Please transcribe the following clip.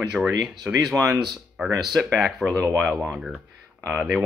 Majority. So these ones are going to sit back for a little while longer. They